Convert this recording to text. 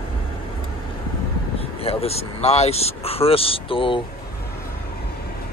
You have this nice crystal.